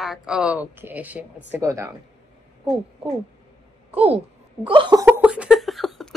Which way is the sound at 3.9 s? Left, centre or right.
Right.